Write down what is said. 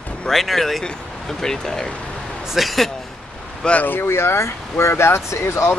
Bright and early. I'm pretty tired. But here we are. Whereabouts is all